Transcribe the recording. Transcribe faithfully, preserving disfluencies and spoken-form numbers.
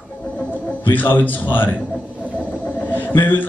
ვიყავი ცხვარი. მე.